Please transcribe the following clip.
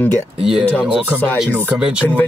get in terms of size. Conventional.